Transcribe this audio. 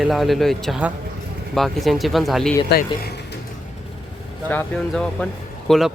आलेलो आहे चहा, बाकीच्यांची पण झाली, येता येते. चहा पिऊन जाऊ आपण कोल्हापूर.